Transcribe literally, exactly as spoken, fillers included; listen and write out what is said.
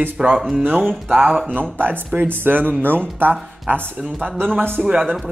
Pro não tá, não tá desperdiçando, não tá, não tá dando uma segurada no